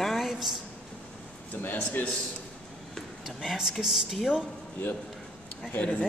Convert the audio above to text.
Knives. Damascus. Damascus steel? Yep. I've heard of